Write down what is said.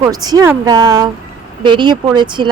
করছি। আমরা বেরিয়ে পড়েছিলাম।